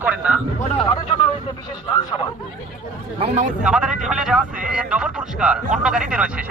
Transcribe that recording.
করেন না, তাদের জন্য রয়েছে বিশেষ লাল সাবান। আমাদের এই টেবিলে যা আছে এর ডবল পুরস্কার অন্য গাড়িতে রয়েছে।